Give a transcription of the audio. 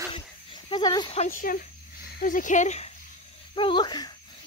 Because I just punched him. There's a kid. Bro, look.